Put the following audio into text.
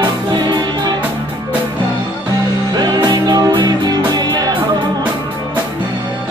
There ain't no easy way out.